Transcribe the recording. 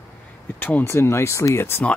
It tones in nicely. It's not